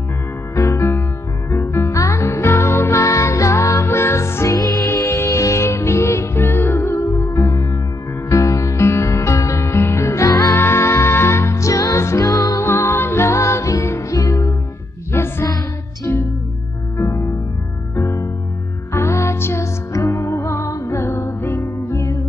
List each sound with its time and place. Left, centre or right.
0.6 s music: left
12.6 s music: left
15.1 s music: left
17.9 s music: left